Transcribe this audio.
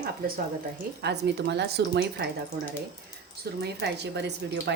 आपलं स्वागत आहे. आज मी तुम्हाला सुरमई फ्राय दाखवणार आहे. सुरमई फ्रायचे बरेच व्हिडिओ.